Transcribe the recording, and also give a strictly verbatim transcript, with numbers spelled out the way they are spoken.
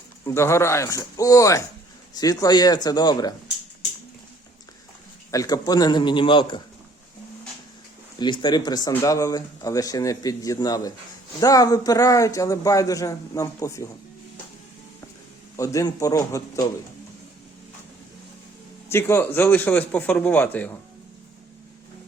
Догорає вже. Ой! Світло є, це добре. Аль Капоне на мінімалках. Ліхтарі присандалили, але ще не під'єднали. Да, випирають, але байдуже, нам пофігу. Один порог готовий. Тільки залишилось пофарбувати його.